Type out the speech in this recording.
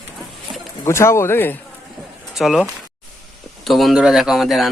গুছাবো নাকি? চলো। তো বন্ধুরা দেখো আমাদের।